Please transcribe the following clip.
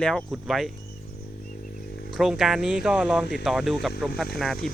แล้วขุดไว้ โครงการนี้ก็ลองติดต่อดูกับกรมพัฒนาที่